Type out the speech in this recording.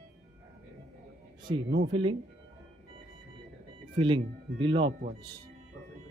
See, no filling, filling below upwards.